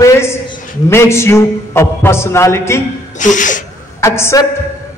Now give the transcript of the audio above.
Always makes you a personality to accept.